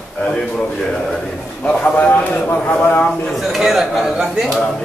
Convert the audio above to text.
أهلين بربيع، أهلين. مرحبا يا عمي، مرحبا يا عمي. كثر خيرك مع الوحدة.